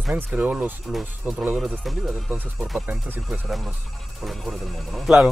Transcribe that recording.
Benz creó los controladores de estabilidad, entonces por patente siempre serán los mejores del mundo, ¿no? Claro.